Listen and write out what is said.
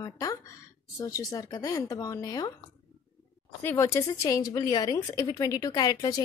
So చూసారు కదా ఎంత బాగున్నాయో. సో ఇవి వచ్చేసి changeable ear rings. ఇవి 22 క్యారెట్లో.